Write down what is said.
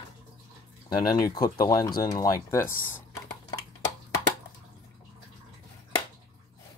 And then you clip the lens in like this.